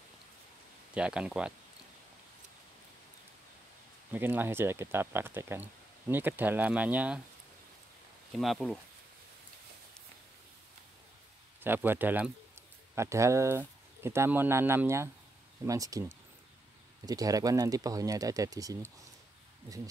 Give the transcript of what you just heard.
Dia akan kuat. Mungkin langsung saja kita praktekkan. Ini kedalamannya 50. Saya buat dalam, padahal kita mau nanamnya cuma segini. Jadi diharapkan nanti pohonnya itu ada di sini.